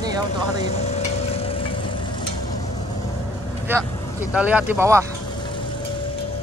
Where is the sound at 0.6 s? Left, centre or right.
Left.